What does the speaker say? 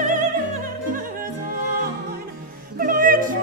Sein.